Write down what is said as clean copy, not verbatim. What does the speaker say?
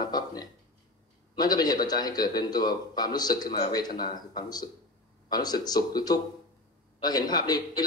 ปั๊บเนี่ย มันก็เป็นเหตุปัจจัยให้เกิดเป็นตัวความรู้สึกขึ้นมาเวทนาคือความรู้สึก ความรู้สึกสุขหรือทุกข์ เราเห็นภาพนี้